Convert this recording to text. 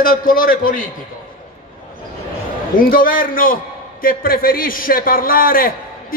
Dal colore politico. Un governo che preferisce parlare di